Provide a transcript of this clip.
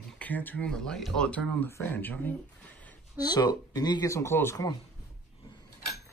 You can't turn on the light. Oh, turn on the fan, Johnny. So you need to get some clothes. Come on.